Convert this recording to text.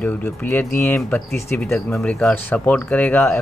Video player दिए हैं, 32 GB तक memory card support करेगा।